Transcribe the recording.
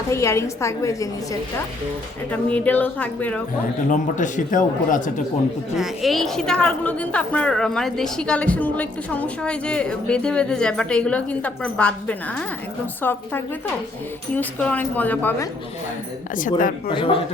Earrings থাকবে, এই যে নিচেরটা একটা মিডলও থাকবে এরকম। হ্যাঁ, এটা লম্বাটা সীতা, উপরে আছে একটা কনকুচি। হ্যাঁ, এই সীতাহারগুলো কিন্তু আপনার মানে দেশি কালেকশনগুলো একটু সমস্যা হয় যে বেঁধে বেঁধে যায়, বাট এগুলো কিন্তু আপনার বাঁধবে না। হ্যাঁ, একদম সফট থাকবে, তো ইউজ করে অনেক মজা পাবেন। আচ্ছা, তারপরে পাশাপাশি একটা।